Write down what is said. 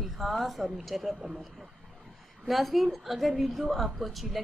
ख़ास और मुजर्रब अमल है। नाज़रीन, अगर वीडियो आपको अच्छी लगे।